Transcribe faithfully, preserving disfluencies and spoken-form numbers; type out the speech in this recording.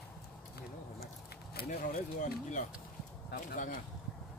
ไอ้เนี่ยเขาได้ส่วนกินเหรอ ครับ สั่งอ่ะ